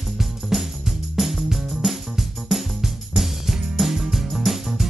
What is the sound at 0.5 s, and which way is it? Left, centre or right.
Music, centre.